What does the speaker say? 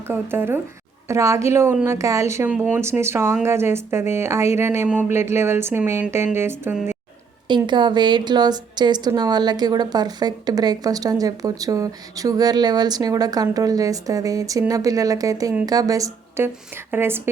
అవుతారు. రాగిలో ఉన్న కాల్షియం బోన్స్ని స్ట్రాంగ్గా చేస్తుంది. ఐరన్ ఏమో బ్లడ్ లెవెల్స్ని మెయింటైన్ చేస్తుంది. ఇంకా వెయిట్ లాస్ చేస్తున్న వాళ్ళకి కూడా పర్ఫెక్ట్ బ్రేక్ఫాస్ట్ అని చెప్పొచ్చు. షుగర్ లెవెల్స్ని కూడా కంట్రోల్ చేస్తుంది. చిన్న పిల్లలకైతే ఇంకా బెస్ట్ రెసిపీ.